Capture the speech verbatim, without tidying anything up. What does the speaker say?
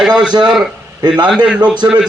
नायगाव शहर हे नांदेड लोकसभेचं.